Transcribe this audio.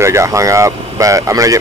I got hung up, but I'm gonna get